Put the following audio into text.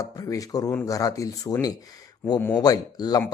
प्रवेश करून घरातील सोने व मोबाईल लंपास.